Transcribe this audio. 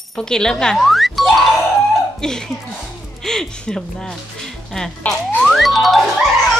ภูกิจเริ่มค่ะ ทำหน้า อ่ะ